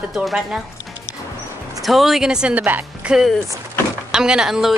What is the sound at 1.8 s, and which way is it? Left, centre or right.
Speech, centre.